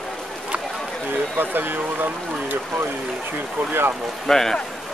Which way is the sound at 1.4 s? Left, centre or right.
Right.